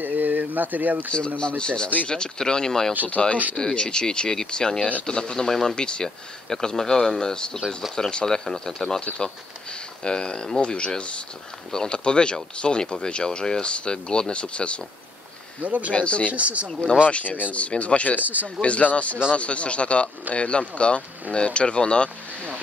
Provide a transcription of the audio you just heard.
Materiały, które my mamy teraz. Z tych rzeczy, które oni mają tutaj, ci Egipcjanie, to na pewno mają ambicje. Jak rozmawiałem tutaj z doktorem Salehem na ten tematy, to mówił, że jest, on tak powiedział, dosłownie powiedział, że jest głodny sukcesu. No dobrze, ale to wszyscy są głodni No właśnie, sukcesu. Więc właśnie, więc dla nas to jest też taka lampka czerwona,